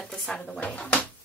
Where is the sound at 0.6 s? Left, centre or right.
Left.